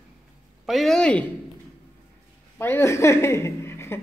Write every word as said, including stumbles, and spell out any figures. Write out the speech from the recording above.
ไปเลย ไปเลย